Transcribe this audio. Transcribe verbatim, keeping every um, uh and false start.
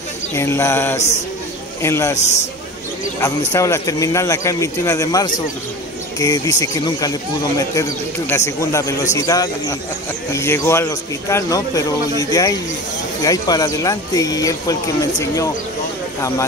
En las, en las, a donde estaba la terminal acá en veintiuno de marzo, que dice que nunca le pudo meter la segunda velocidad y, y llegó al hospital, ¿no? Pero de ahí, de ahí para adelante, y él fue el que me enseñó a manejar.